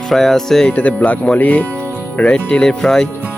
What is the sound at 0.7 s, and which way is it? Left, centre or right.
Speech, left.